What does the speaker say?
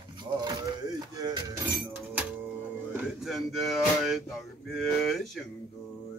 མ་མཁྱེན་ནོ། ཙན་དན་དག་པའི་ཞིང་དུ།